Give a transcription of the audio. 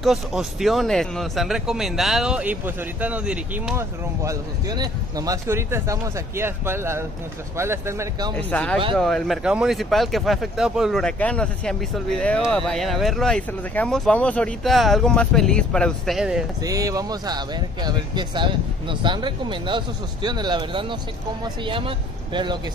Ostiones. Nos han recomendado y pues ahorita nos dirigimos rumbo a los ostiones. Nomás que ahorita estamos aquí a nuestra espalda está el mercado municipal. Exacto, el mercado municipal que fue afectado por el huracán. No sé si han visto el video, vayan a verlo, ahí se los dejamos. Vamos ahorita a algo más feliz para ustedes. Sí, vamos a ver qué saben. Nos han recomendado esos ostiones, la verdad no sé cómo se llama, pero lo que